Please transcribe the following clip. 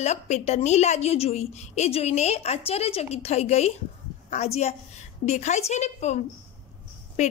અલગ પેટર્નની લાદીઓ જોઈ. એ જોઈને આશ્ચર્યચકિત થઈ ગઈ. આ જે દેખાય છે ને.